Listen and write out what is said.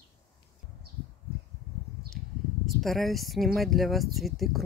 Стараюсь снимать для вас цветы.